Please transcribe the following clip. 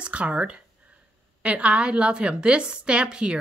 Card, and I love him. This stamp here.